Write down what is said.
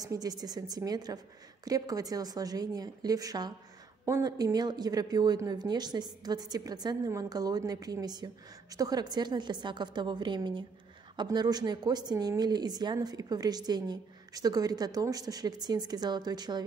80 сантиметров, крепкого телосложения, левша. Он имел европеоидную внешность с 20% монголоидной примесью, что характерно для саков того времени. Обнаруженные кости не имели изъянов и повреждений, что говорит о том, что шиликтинский золотой человек.